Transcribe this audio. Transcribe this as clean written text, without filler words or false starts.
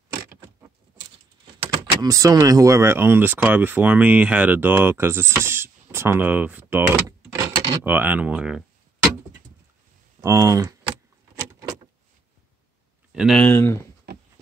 I'm assuming whoever owned this car before me had a dog, because it's a ton of dog or animal here. And then